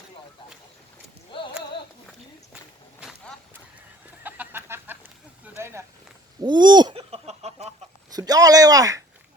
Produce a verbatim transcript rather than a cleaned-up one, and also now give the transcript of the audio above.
อู้ สุดยอดเลยว่ะ